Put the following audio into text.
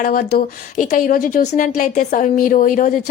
పడవద్దు. ఇక ఈరోజు చూసినట్లయితే మీరు ఈరోజు.